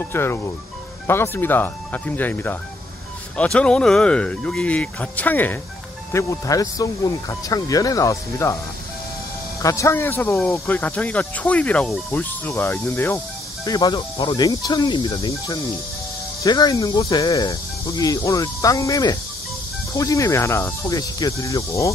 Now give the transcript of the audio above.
구독자 여러분 반갑습니다. 하팀장입니다. 저는 오늘 여기 가창에 대구 달성군 가창면에 나왔습니다. 가창에서도 거의 가창이가 초입이라고 볼 수가 있는데요. 여기 바로 냉천리입니다. 냉천리. 제가 있는 곳에 여기 오늘 땅 매매, 토지 매매 하나 소개시켜 드리려고.